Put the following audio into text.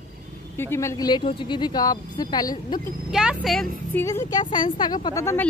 क्योंकि मैं लेट हो चुकी थी कब से पहले। तो क्या सेंस, सीरियसली क्या सेंस था, अगर पता था मैं।